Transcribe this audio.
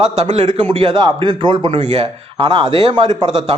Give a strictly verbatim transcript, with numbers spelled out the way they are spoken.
தமிழ் எடுக்க முடியாதா அப்படின்னு ட்ரோல் பண்ணுவீங்க. ஆனால் அதே மாதிரி படத்தை.